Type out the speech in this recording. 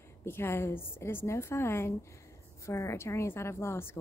Because it is no fun for attorneys out of law school.